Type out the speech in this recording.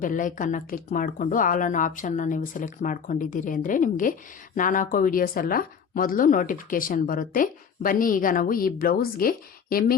ಬೆಲ್ಲೈಕನ್ನ click ಮಾಡಿಕೊಂಡು all ಅನ್ನೋ ಆಪ್ಷನ್ನ ನೀವು ಸೆಲೆಕ್ಟ್ ಮಾಡ್ಕೊಂಡಿದ್ದೀರಿ ಅಂದರೆ ನಿಮಗೆ ನಾನು ಹಾಕೋ ವಿಡಿಯೋಸ್ ಎಲ್ಲ ಮೊದಲು ನೋಟಿಫಿಕೇಷನ್ ಬರುತ್ತೆ. ಬನ್ನಿ, ಈಗ ನಾವು ಈ ಬ್ಲೌಸ್ಗೆ ಎಮ್ಮಿಂಗ್.